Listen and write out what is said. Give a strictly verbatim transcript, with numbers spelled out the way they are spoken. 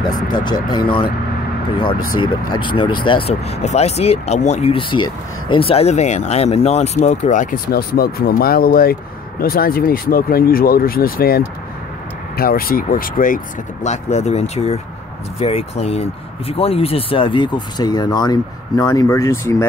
Got some touch-up paint on it. Pretty hard to see, but I just noticed that. So if I see it, I want you to see it. Inside the van, I am a non-smoker. I can smell smoke from a mile away. No signs of any smoke or unusual odors in this van. Power seat works great. It's got the black leather interior. It's very clean. And if you're going to use this uh, vehicle for, say, you know, non, non-emergency